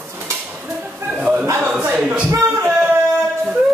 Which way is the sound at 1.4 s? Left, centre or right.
Right.